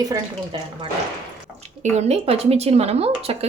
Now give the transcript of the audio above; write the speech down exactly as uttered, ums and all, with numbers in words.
డిఫరెంట్గా ఉంటాయి అన్నమాట. ఇగోండి, పచ్చిమిర్చిని మనము చక్కగా.